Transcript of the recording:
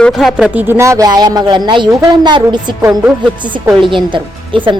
ಯೋಗ, ಪ್ರತಿದಿನ ವ್ಯಾಯಾಮಗಳನ್ನ ಇವುಗಳನ್ನ ರೂಢಿಸಿಕೊಂಡು ಹೆಚ್ಚಿಸಿಕೊಳ್ಳಿ ಎಂದರು. ಈ ಸಂದರ್ಭ.